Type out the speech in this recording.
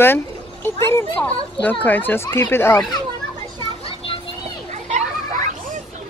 It didn't fall. Okay, just keep it up.